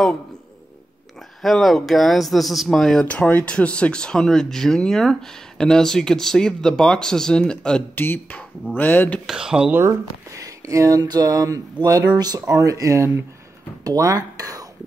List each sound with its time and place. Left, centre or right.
1.4 s speech: centre
3.1 s speech: centre
7.9 s speech: left
9.2 s speech: centre
9.8 s speech: right